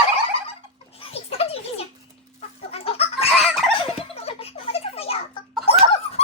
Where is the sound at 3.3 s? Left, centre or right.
Centre.